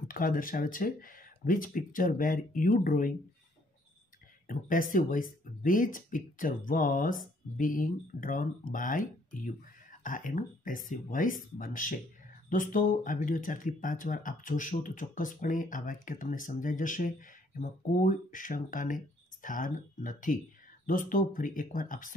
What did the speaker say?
ભૂતકાળ દર્શાવે છે. Which picture were you drawing? એનું passive voice, which picture was being drawn by you. આ એનું પેસિવ વોઇસ બનશે. દોસ્તો, આ વિડીયો 4થી 5 વાર આપ જોશો તો ચોક્કસપણે આ વાક્ય તમને સમજાઈ જશે, એમાં કોઈ શંકાને સ્થાન નથી. દોસ્તો, ફરી એકવાર આપ.